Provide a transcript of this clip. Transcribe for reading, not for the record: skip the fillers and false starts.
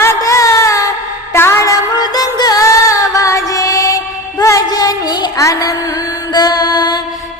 टाळ मृदंग वाजे भजनी आनंद.